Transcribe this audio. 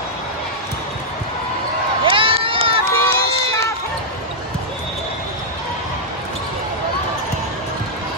Yeah!